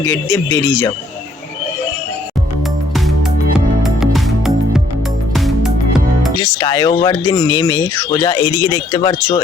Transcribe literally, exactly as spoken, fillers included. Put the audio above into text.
Gate দিয়ে বেরিয়ে যাব। স্কাই ওভার দিয়ে নেমে সোজা এদিকে দেখতে পাচ্ছ।